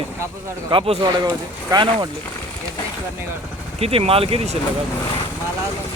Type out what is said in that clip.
कापूस. कापूस वाडगावचे. काय नाव म्हटले? यज्ञेश्वर निगड. किती माल, किती शिल्लक अजून? मला अजून.